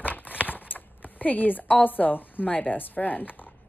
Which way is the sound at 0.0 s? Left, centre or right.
Left.